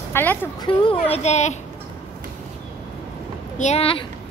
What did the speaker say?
A lot of cool there. Yeah.